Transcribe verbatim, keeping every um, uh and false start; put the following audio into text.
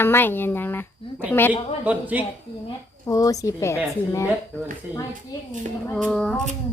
ไม่ยังยังนะจักเม็ด ต้นจิก สี่เมตร โอ้สี่แปดสี่เมตร เดินสี่ ไม่จิกนี่ โอ้ คน